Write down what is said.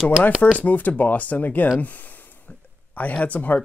So when I first moved to Boston, again, I had some heart.